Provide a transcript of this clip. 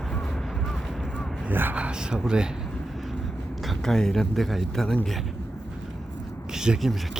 야, 서울에 가까이 이런 데가 있다는 게 기적입니다.